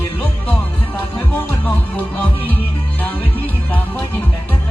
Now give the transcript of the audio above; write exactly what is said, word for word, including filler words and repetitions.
ลงต้องสตาคอยมองมันมองมุมเอาอีหน้าเวทีตาคอยยิ้มแต่